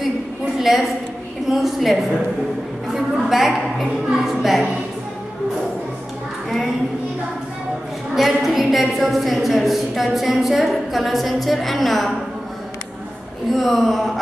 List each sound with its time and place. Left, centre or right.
0.6 s a woman's voice: centre
8.2 s a woman's voice: centre
13.5 s a woman's voice: centre